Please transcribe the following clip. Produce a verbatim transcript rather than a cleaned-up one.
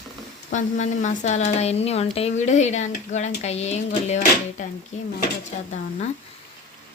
కొంతమంది మసాలాలు అవన్నీ ఉంటాయి. వీడియో తీయడానికి కూడా ఇంకా ఏం కూడా లేవు వేయటానికి. మామూలుగా చేద్దామన్నా.